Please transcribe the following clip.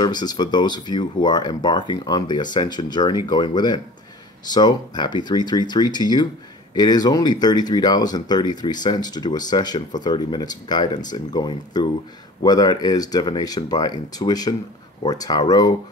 Services for those of you who are embarking on the ascension journey going within. So, happy 333 to you. It is only $33.33 to do a session for 30 minutes of guidance in going through whether it is divination by intuition or tarot.